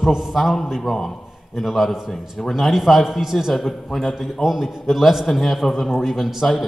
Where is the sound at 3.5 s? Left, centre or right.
Centre.